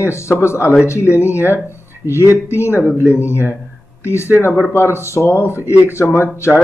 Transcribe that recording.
सब्ज़ इलायची लेनी है, ये 3 अदद लेनी है। तीसरे नंबर पर सौंफ 1 चम्मच चाय।